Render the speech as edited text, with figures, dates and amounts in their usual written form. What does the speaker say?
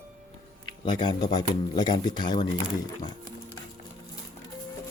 รายการต่อไปเป็นรายการปิดท้ายวันนี้ครับพี่มา